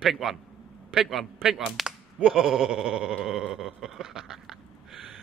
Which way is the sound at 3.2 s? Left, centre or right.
Centre.